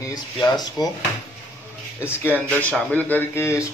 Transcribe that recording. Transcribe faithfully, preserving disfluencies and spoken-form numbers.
इस प्याज को इसके अंदर शामिल करके।